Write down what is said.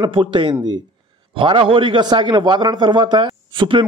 పూర్తయింది. హోరాహోరీగా సాగిన వాదనల తర్వాత సుప్రీం.